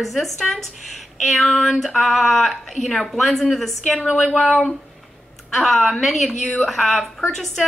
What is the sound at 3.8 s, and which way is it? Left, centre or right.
A woman's voice, centre.